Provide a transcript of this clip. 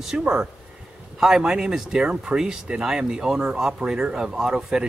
Consumer. Hi, my name is Darren Priest, and I am the owner-operator of Autofetish